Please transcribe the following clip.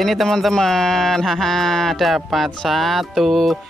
Ini teman-teman, haha, dapat satu.